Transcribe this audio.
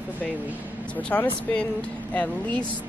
For Bailey. So we're trying to spend at least